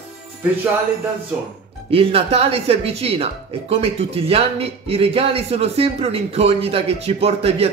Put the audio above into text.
Speciale DAZN. Il Natale si avvicina e come tutti gli anni i regali sono sempre un'incognita che ci porta via.